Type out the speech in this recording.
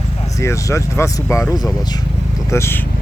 Zjeżdżać. Dwa Subaru, zobacz. To też.